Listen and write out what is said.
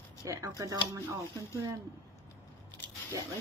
แกะเอากระดองมันออกเพื่อนๆ แกะไว้